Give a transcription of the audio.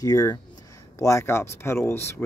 Here, BlackOps pedals